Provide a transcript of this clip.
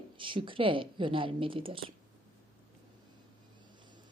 şükre yönelmelidir.